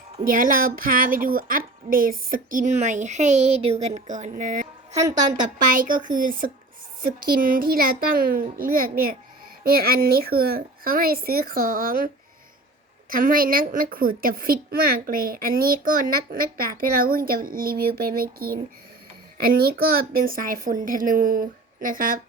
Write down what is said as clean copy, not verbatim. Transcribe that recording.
เดี๋ยวเราพาไปดูอัปเดต skin ใหม่ให้ดูกันก่อนนะ ขั้นตอนต่อไปก็คือ skin ที่เราต้องเลือกเนี่ย อันนี้คือเขาให้ซื้อของ ทำให้นักขุดจะฟิตมากเลย อันนี้ก็นักดาบที่เราเพิ่งจะรีวิวไปเมื่อกี้ อันนี้ก็เป็นสายฝนธนูนะครับ